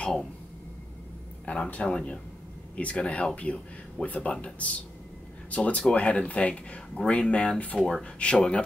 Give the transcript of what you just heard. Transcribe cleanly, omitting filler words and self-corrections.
Home. And I'm telling you, he's going to help you with abundance. So let's go ahead and thank Greenman for showing up.